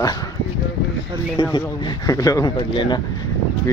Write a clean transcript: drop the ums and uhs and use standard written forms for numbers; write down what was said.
पढ़ लेना व्लॉग में। व्लॉग पढ़ लेना।